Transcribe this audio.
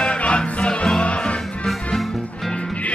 Ganz allein.